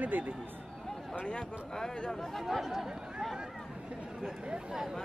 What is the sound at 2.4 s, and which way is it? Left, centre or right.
Speech, centre.